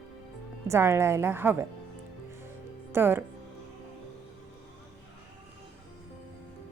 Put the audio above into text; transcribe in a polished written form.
जाळायला हव्या. तर.